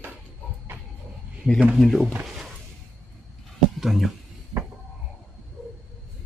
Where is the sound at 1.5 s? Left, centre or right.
Left.